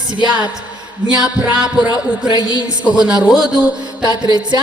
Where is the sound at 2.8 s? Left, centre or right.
Centre.